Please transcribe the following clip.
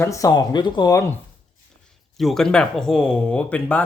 ชั้น2ด้วยทุกคน อยู่กันแบบโอ้โห เป็นบ้าน